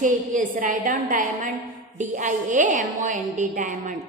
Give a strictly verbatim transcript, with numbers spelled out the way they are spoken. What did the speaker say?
Shape, yes, write down diamond, D I A M O N D, diamond.